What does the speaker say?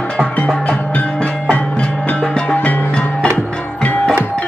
(no speech)